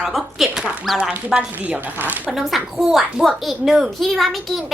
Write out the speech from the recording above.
แล้วก็เก็บกลับมาล้างที่บ้านทีเดียวนะคะ ขวดนม3ขวดบวกอีกหนึ่งที่พี่ว่าไม่กิน